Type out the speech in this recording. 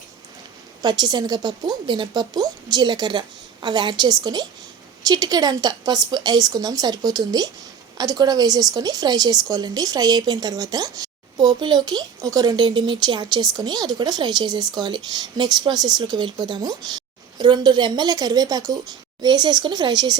పచ్చిశనగపప్పు, మినప్పప్పు, జీలకర్ర అవి యాడ్ చేసుకొని చిటికెడంత పసుపు వేసుకుందాం, సరిపోతుంది. అది కూడా వేసేసుకొని ఫ్రై చేసుకోవాలండి. ఫ్రై అయిపోయిన తర్వాత పోపులోకి ఒక 2 ఎండుమిర్చి యాడ్ చేసుకొని అది కూడా ఫ్రై చేసేసుకోవాలి. నెక్స్ట్ ప్రాసెస్లోకి వెళ్ళిపోదాము. 2 రెమ్మల కరివేపాకు వేసేసుకొని ఫ్రై చేసి.